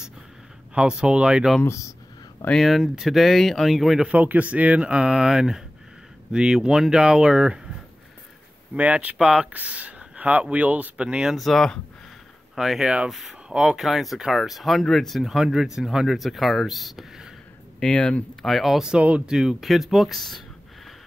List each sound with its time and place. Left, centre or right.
0.7 s speech: centre
1.6 s speech: left
2.6 s speech: centre
4.1 s speech: right
8.7 s speech: right
9.2 s speech: centre
9.5 s speech: right
11.3 s speech: centre
12.5 s speech: centre
13.7 s speech: centre
17.7 s speech: centre
18.4 s speech: centre
18.9 s speech: right
19.3 s speech: centre